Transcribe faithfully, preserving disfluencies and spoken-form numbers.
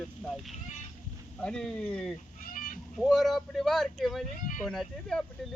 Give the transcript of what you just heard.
नाही. आणि पोर आपले बारके म्हणजे कोणाचे बी आपले.